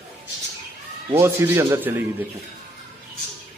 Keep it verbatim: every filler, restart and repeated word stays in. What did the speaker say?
वो सीधी अंदर चलेगी। देखें।